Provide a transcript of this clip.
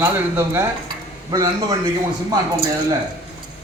நாள் இருந்தவங்க இவ்வளோ நன்மை பண்ணிக்க உங்களுக்கு சும்மா அனுப்ப முடியாதுல்ல.